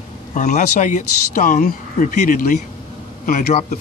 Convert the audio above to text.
Or unless I get stung repeatedly and I drop the